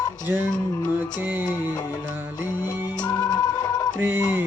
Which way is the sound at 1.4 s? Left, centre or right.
Left.